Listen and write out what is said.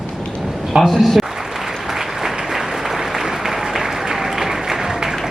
Assistant.